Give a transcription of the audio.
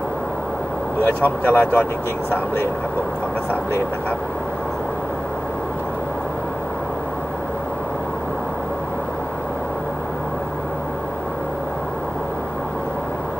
เหลือช่องจราจรจริงๆ3เลนครับผมฝั่งละ3เลนนะครับ